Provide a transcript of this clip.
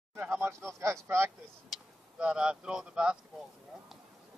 How much those guys practice that throw the basketballs, you know?